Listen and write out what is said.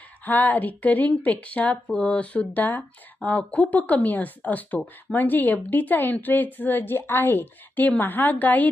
हा रिकरिंगपेक्षा सुद्धा खूप कमी असतो. म्हणजे एफडीचा इंटरेस्ट जे आहे ते महागाई.